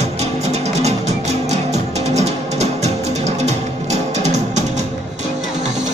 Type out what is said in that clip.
(no speech)